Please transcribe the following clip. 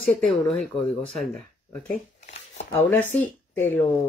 71 es el código, Sandra, ¿ok? Aún así, te lo